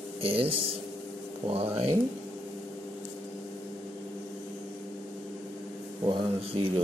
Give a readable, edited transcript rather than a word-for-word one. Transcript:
S.10.